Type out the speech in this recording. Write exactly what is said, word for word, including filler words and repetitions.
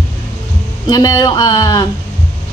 Na merong ah,